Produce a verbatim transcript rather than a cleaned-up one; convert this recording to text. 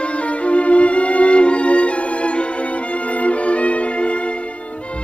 (no speech)